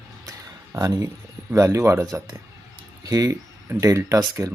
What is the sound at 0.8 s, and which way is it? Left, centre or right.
Speech, right.